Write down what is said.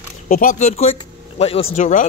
We'll pop the hood quick, let you listen to it run.